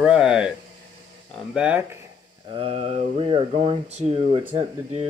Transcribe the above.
Right, I'm back. We are going to attempt to do